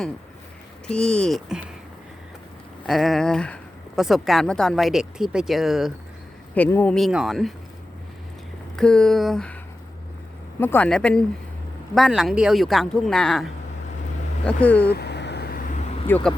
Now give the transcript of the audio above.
ที่ ประสบการณ์เมื่อตอนวัยเด็กที่ไปเจอ เห็นงูมีหงอน คือ เมื่อก่อนเนี่ยเป็น บ้านหลังเดียวอยู่กลางทุ่งนา ก็คือ อยู่กับ